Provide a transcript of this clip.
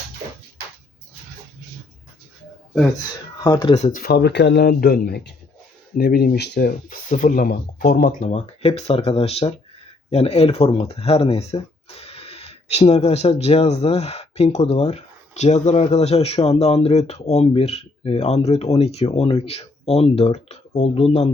Evet, hard reset, fabrika ayarlarına dönmek, ne bileyim işte sıfırlamak, formatlamak, hepsi arkadaşlar. Yani el formatı her neyse. Şimdi arkadaşlar cihazda pin kodu var. Cihazlar arkadaşlar şu anda Android 11, Android 12, 13, 14 olduğundan.